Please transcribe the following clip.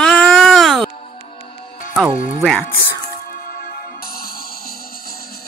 Oh, rats.